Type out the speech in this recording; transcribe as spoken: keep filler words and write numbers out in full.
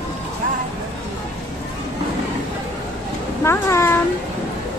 Maham!